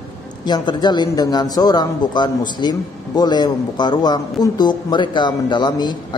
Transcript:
yang terjalin dengan seorang bukan Muslim boleh membuka ruang untuk mereka mendalami.